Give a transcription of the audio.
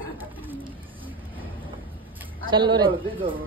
चलो रे।